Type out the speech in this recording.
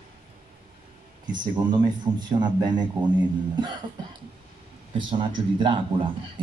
Che secondo me funziona bene con il personaggio di Dracula.